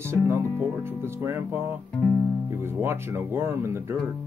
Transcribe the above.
Sitting on the porch with his grandpa. He was watching a worm in the dirt.